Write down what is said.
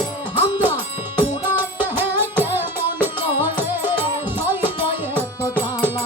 হামজা পুরা দেহে কেমন করে সইব এত জ্বালা।